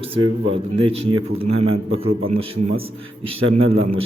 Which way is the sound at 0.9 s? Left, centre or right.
Right.